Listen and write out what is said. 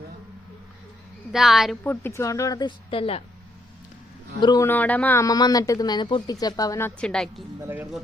ഇതാരും പൊട്ടിച്ചോണ്ട് പോണത് ഇഷ്ടല്ല. ബ്രൂണോടെ മാമ വന്നിട്ട് ഇതുമേന്ന് പൊട്ടിച്ചപ്പോ അവൻ ഒച്ചുണ്ടാക്കി.